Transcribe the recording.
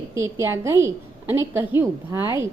તે ત્યાં ગઈ અને કહ્યું, ભાઈ.